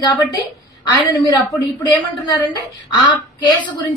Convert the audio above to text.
కాబట్టి ఆయనను మీరు అప్పుడు ఇప్పుడు ఏమంటున్నారంటే ఆ కేసు గురించి.